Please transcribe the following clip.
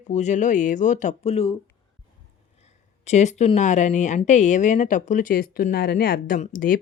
పూజలో ఏవో తప్పులు చేస్తున్నారని, అంటే ఏవైనా తప్పులు చేస్తున్నారని అర్థం.